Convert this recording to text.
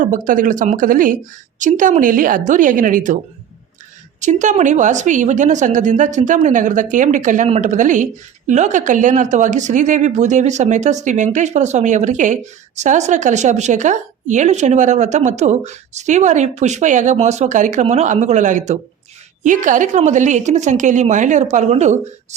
ಭಕ್ತಾದಿಗಳ ಸಮ್ಮುಖದಲ್ಲಿ ಚಿಂತಾಮಣಿಯಲ್ಲಿ ಅದ್ದೂರಿಯಾಗಿ ನಡೆಯಿತು. ಚಿಂತಾಮಣಿ ವಾಸವಿ ಯುವಜನ ಸಂಘದಿಂದ ಚಿಂತಾಮಣಿ ನಗರದ ಕೆಎಂಡಿ ಕಲ್ಯಾಣ ಮಂಟಪದಲ್ಲಿ ಲೋಕ ಕಲ್ಯಾಣಾರ್ಥವಾಗಿ ಶ್ರೀದೇವಿ ಭೂದೇವಿ ಸಮೇತ ಶ್ರೀ ವೆಂಕಟೇಶ್ವರ ಸ್ವಾಮಿಯವರಿಗೆ ಸಹಸ್ರ ಕಲಶಾಭಿಷೇಕ, 7 ಶನಿವಾರ ವ್ರತ ಮತ್ತು ಶ್ರೀವಾರಿ ಪುಷ್ಪಯಾಗ ಮಹೋತ್ಸವ ಕಾರ್ಯಕ್ರಮವನ್ನು ಹಮ್ಮಿಕೊಳ್ಳಲಾಗಿತ್ತು. ಈ ಕಾರ್ಯಕ್ರಮದಲ್ಲಿ ಹೆಚ್ಚಿನ ಸಂಖ್ಯೆಯಲ್ಲಿ ಮಹಿಳೆಯರು ಪಾಲ್ಗೊಂಡು.